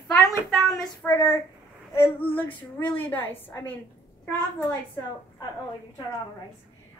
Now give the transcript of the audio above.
Finally found Miss Fritter. It looks really nice. I mean, turn off the lights so, oh, you turn off the lights.